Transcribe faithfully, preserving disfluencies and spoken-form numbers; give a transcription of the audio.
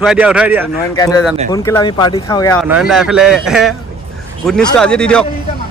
উঠাই দিয়া, উঠাই দিয়া। নয়ন কাইদেৱে জানে। সোনকালে আমি পাৰ্টি খাওঁগৈ আৰু। নয়ন দা এইফালে গুড নিউজটো আজি দি দিয়ক।